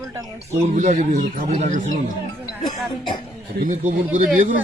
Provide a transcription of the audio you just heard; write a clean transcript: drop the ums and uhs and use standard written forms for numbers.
কবুল বলে আগে বিয়ে হয়েছে, কাবিন আগে ছিল না। তুমি কবুল করে বিয়ে করেছো?